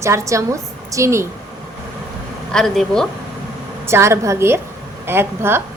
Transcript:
4 চামচ চিনি, আর দেব 4 ভাগের 1 ভাগ।